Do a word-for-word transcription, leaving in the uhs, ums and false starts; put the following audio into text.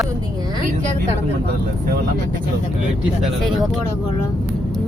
வந்தீங்க. சேவலாம். வெட்டி செலவு. சரி, ஓகே.